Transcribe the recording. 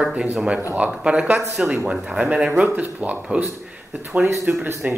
Things on my blog, but I got silly one time and I wrote this blog post, the 20 stupidest things.